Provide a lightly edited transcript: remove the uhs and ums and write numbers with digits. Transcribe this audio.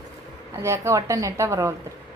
ಅದು ಯಾಕೆ ಒಟ್ಟ ನೆಟ್ಟ ಬರವಲ್ತು.